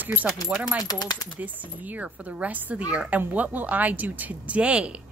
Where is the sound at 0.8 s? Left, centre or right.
Left.